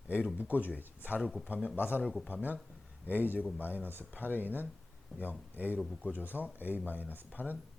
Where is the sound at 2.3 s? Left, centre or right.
Right.